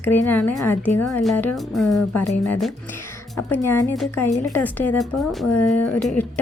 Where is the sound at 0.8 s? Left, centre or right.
Left.